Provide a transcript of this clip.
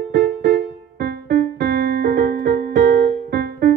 (no speech)